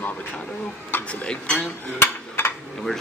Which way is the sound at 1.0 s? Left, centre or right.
Centre.